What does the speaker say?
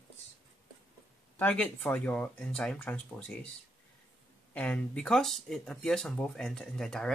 Target for your enzyme transposase, and because it appears on both ends and they're